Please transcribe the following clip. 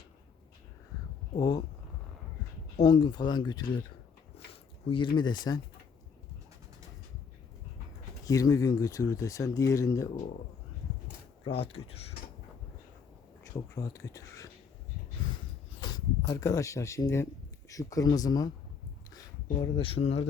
O 10 gün falan götürüyordu. Bu 20 desen, 20 gün götürür desen, diğerinde o rahat götürür. Çok rahat götürür. Arkadaşlar şimdi şu kırmızıma, bu arada şunları